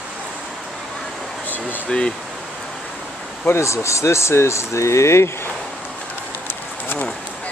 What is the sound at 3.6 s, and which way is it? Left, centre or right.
Speech, left.